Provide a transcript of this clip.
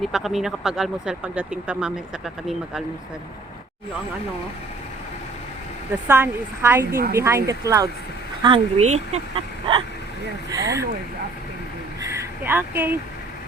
Hindi pa kami nakapag-almusal. Pagdating pa mamaya, saka kami mag-almusal. Yung ang ano, the sun is hiding behind the clouds. Hungry? Yes, always after. Okay.